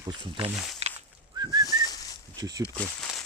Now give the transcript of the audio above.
Posprzątane. Czyściutko.